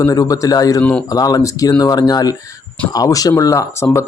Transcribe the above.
രൂപത്തിലായിരുന്നു. അതാണ് മിസ്കീൻ എന്ന് പറഞ്ഞാൽ ആവശ്യമുള്ള സമ്പത്ത്.